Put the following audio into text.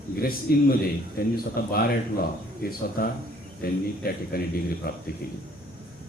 Grace इनमध्ये त्यांनी स्वतः बार at law हे स्वतः त्यांनी त्या ठिकाणी डिग्री प्राप्त केली.